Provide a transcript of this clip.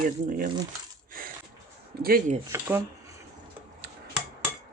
Єднуємо яєчко.